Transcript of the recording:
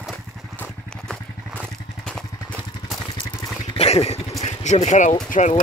He's gonna kind of try to.